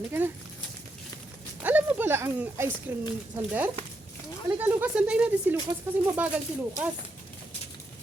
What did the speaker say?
Halika na. Alam mo pala ang ice cream, Sander? Halika, Lucas. Antayin natin si Lucas kasi mabagal si Lucas.